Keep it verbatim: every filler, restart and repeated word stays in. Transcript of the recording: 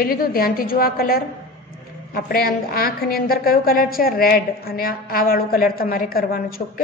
લીધું? ધ્યાનથી જુઓ, આ કલર આપણે આંખની અંદર કયો કલર છે? રેડ. અને આ વાળો કલર તમારે કરવાનો છે, ઓકે.